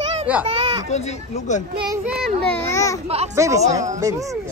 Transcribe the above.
Yeah. Dito si Lugan. Babies, man. Babies.